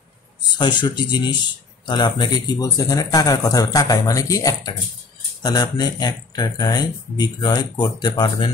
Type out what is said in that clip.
600টি জিনিস। তাহলে আপনাকে কি বলছে এখানে? টাকার কথা, টাকায় মানে কি 1 টাকায়। তাহলে আপনি 1 টাকায় বিক্রয় করতে পারবেন।